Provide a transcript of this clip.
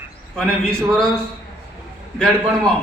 અને 20 વર્ષ ગેડપણમાં.